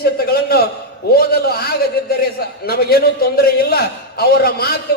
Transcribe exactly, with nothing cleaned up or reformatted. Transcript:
ಉಪನಿಷತ್ತುಗಳನ್ನು ಓದಲು ಆಗದಿದ್ದರೆ ಸ- ನಮಗೇನೂ ತೊಂದರೆ ಇಲ್ಲ. ಅವರ ಮಾತು.